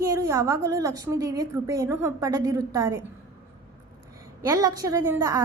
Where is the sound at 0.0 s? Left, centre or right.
Centre.